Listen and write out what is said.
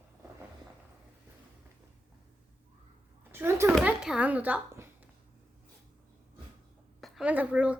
주연트 왜 이렇게 안 오죠? 한 번 더 불러.